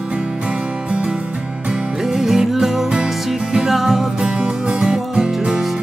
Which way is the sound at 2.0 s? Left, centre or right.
Centre.